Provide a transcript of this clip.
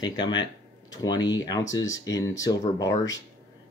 Think I'm at 20 ounces in silver bars.